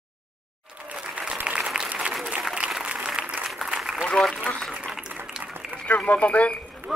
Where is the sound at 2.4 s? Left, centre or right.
Centre.